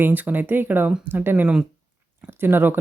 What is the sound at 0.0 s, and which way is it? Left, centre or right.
Speech, right.